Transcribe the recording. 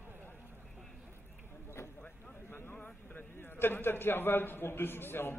Talita de Clerval qui compte deux succès en